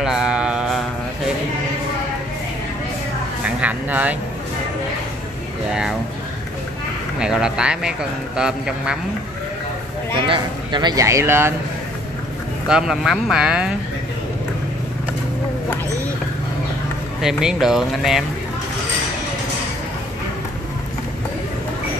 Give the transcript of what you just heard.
Là thêm nặng hạnh thôi. Vào cái này gọi là tái mấy con tôm trong mắm cho nó dậy lên. Tôm là mắm mà. Thêm miếng đường anh em.